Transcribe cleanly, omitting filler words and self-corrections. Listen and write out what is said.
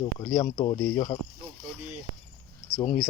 ลูกก็เลี่ยมโตดีอยู่ครับ ลูกตัวดี สูงอยู่